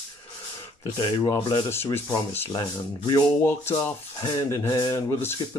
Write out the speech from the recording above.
The day Rob led us to his promised land, we all walked off hand in hand with a skip.